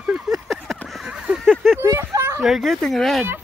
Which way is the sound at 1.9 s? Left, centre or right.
Right.